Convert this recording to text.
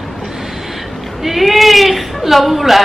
איך, לא מומלץ.